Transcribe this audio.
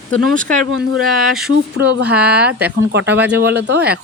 তো নমস্কার বন্ধুরা, সুপ্রভাত। এখন কটা বাজে বলো তো?